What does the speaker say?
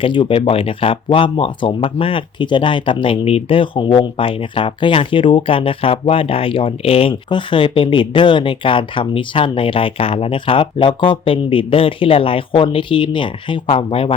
กันอยู่บ่อยๆนะครับว่าเหมาะสมมากๆที่จะได้ตำแหน่ง leader ของวงไปนะครับก็อย่างที่รู้กันนะครับว่าดายอนเองก็เคยเป็น leader ในการทำ mission ในรายการแล้วนะครับแล้วก็เป็น leader ที่หลายๆ คนในทีมเนี่ยให้ความไว้วาง